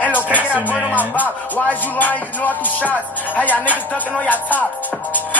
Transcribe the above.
And look, get that point on my bop. Why is you lying? You know I threw shots. Hey, y'all niggas ducking on y'all top.